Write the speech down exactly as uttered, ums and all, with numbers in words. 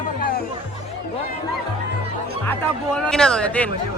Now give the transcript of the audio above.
आता बोल. तीन. तीन.